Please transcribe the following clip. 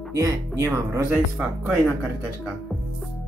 Nie, nie mam rodzeństwa. Kolejna karteczka.